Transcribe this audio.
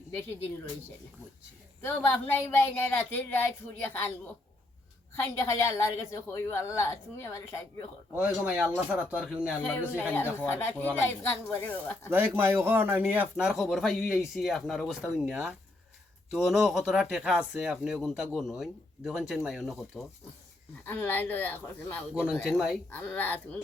বেশি দিন রইছে না। বুঝছি। তো বাপ নাই বাই নাই, রাতের রাত ফুরিয়া খানবো, খান্ডে খালি আল্লাহর কাছে কইব, আল্লাহ তুমি আমার সাহায্য করো। ওই গো মাই, আল্লাহ ছাড়া তো আর কেউ নেই, আল্লাহর কাছে কান্দা খোয়া রাতের রাত খানবো রে বাবা। যাই হোক মাই, ওখন আমি আপনার খবর পাই আইছি, আপনার অবস্থা হইনা। তো অন কতটা টেকা আছে আপনি গুনতা গনইন দেখুন চেন মাই, অন কত? আল্লাহ দয়া করছে মা। গনন চেন মাই। আল্লাহ তুমি।